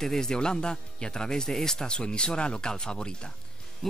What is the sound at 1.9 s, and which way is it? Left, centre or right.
Speech, left.